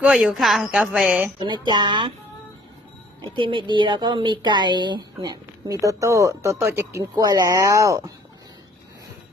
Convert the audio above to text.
กล้วยอยู่ค่ะ กาแฟนะจ๊ะ ไอ้ที่ไม่ดีแล้วก็มีไก่เนี่ย มีโตโต้โตโต้จะกินกล้วยแล้ว